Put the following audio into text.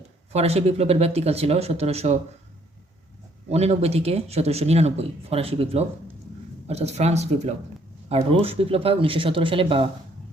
ফরাসি বিপ্লবের ব্যাপ্তিকাল ছিল 1789 থেকে 1799, ফরাসি বিপ্লব অর্থাৎ ফ্রান্স বিপ্লব। আর রুশ বিপ্লব হয় 1917 সালে বা